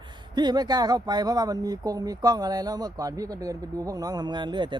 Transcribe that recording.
พี่ไม่กล้าเข้าไปเพราะว่ามันมีกรงมีกล้องอะไรแล้วเมื่อก่อนพี่ก็เดินไปดูพวกน้องทำงานเรื่อยแต่